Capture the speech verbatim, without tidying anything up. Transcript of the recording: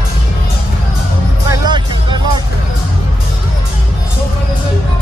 They like it, they like it.